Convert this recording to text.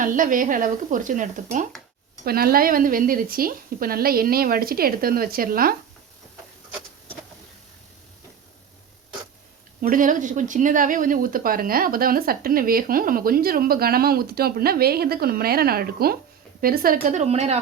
நல்லா வேகிற அளவுக்கு பொரிச்சு வந்து எடுத்துப்போம். இப்போ நல்லாவே வந்து வெந்துடுச்சு. இப்போ நல்லா எண்ணெயை வடிச்சிட்டு எடுத்து வந்து வச்சிடலாம். முடிஞ்ச அளவுக்கு கொஞ்சம் சின்னதாகவே வந்து ஊற்ற பாருங்கள். அப்போ தான் வந்து சட்டுன்னு வேகும். நம்ம கொஞ்சம் ரொம்ப கனமாக ஊற்றிட்டோம் அப்படின்னா வேகிறதுக்கு ரொம்ப நேரம் எடுக்கும். பெருசாக இருக்கிறது ரொம்ப நேரம்.